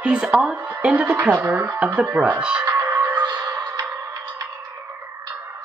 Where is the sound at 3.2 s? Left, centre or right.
Right.